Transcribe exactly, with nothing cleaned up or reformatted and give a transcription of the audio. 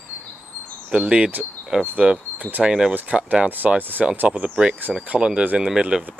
The lid of the container was cut down to size to sit on top of the bricks, and a colander's in the middle of the